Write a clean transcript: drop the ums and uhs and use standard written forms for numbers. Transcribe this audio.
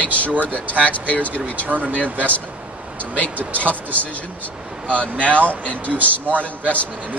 Make sure that taxpayers get a return on their investment, to make the tough decisions now and do smart investment. And